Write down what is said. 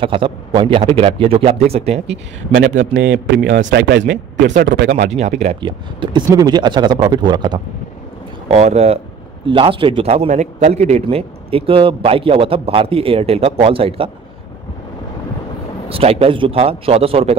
खासा पॉइंट यहाँ पे ग्रैब किया, जो कि आप देख सकते हैं कि मैंने अपने अपने स्ट्राइक प्राइस में 63 रुपये का मार्जिन यहाँ पे ग्रैब किया। तो इसमें भी मुझे अच्छा खासा प्रॉफिट हो रखा था। और लास्ट ट्रेड जो था वो मैंने कल के डेट में एक बाय किया हुआ था भारती एयरटेल का कॉल साइड का, स्ट्राइक प्राइस जो था 1400 रुपये का।